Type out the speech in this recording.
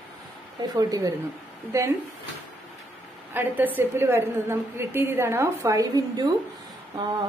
540 വരുന്നു. Then അടുത്ത സ്റ്റെപ്പിൽ വരുന്നത് നമുക്ക് കിട്ടിയത് ഇതാണ്, 5 ഇൻറ്റു.